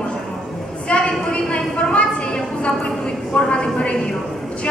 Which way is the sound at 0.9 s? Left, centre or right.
Left.